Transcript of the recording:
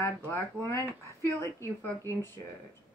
Black woman? I feel like you fucking should.